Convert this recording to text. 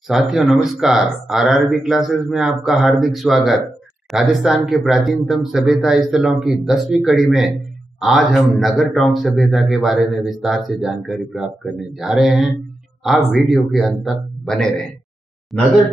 साथियों नमस्कार, RRB classes में आपका हार्दिक स्वागत। राजस्थान के प्राचीनतम सभ्यता स्थलों की 10वीं कड़ी में आज हम नगर टोंक सभ्यता के बारे में विस्तार से जानकारी प्राप्त करने जा रहे हैं। आप वीडियो के अंत तक बने रहें। नगर।